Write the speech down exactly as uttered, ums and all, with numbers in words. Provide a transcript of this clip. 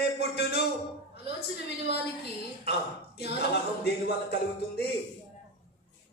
పుట్టును. ఆలోచన వినువానికి ఆ, ఈ కలహం దేని వల్ల కలుగుతుంది?